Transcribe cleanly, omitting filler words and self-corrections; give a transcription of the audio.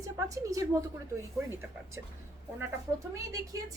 পাচ্ছি, নিজের মতো করে তৈরি করে নিতে পারছেন। ওড়নাটা প্রথমেই দেখিয়েছি।